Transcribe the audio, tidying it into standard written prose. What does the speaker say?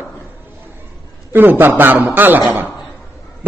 Inuu dardaarmo aa la rabaa.